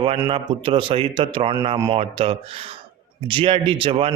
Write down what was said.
જવાનના પુત્ર સહિત ત્રણના મોત. જીઆરડી જવાન.